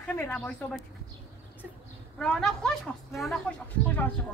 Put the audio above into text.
خمیر عبای صحبت. رانا خوش خواست، رانا خوش خوش عاشق.